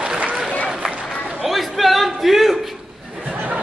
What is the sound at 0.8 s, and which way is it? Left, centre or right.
Run, right.